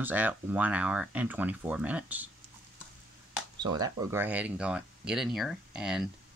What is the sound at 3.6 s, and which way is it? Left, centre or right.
Speech, centre.